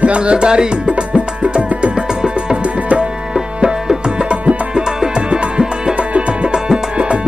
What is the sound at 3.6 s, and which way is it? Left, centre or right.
Music, right.